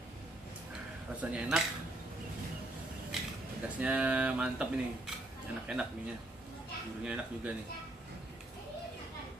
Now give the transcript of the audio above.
Rasanya enak, pedasnya mantap ini, enak-enak mie-nya, gurihnya enak juga nih.